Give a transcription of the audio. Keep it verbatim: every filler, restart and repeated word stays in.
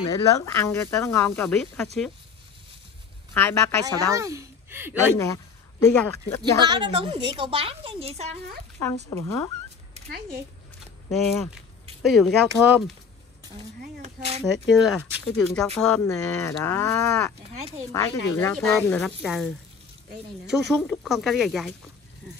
Để lớn ăn cho nó ngon cho biết ha xíu. Hai ba cây sầu đâu. Đây nè, đi ra lặt ít rau. Nó đúng vậy cậu bán chứ vậy sao ăn hết? Ăn sao mà hết? Hái gì? Nè, cái vườn rau thơm. Ờ, hái rau thơm. Thấy chưa? Cái vườn rau thơm nè, đó. Hái thêm hái cái vườn rau thơm nè lắm trời. Cây này nữa. Xuống xuống chút con cho nó dài dài.